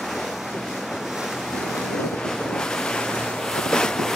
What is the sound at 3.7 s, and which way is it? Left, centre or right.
Waves, centre.